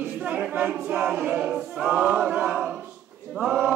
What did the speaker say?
Frekwencja jest chora.